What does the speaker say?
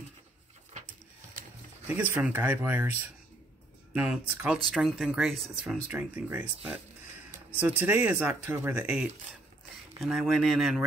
I think it's from Guidewires. No, it's called Strength and Grace. It's from Strength and Grace. But so today is October the 8th, and I went in and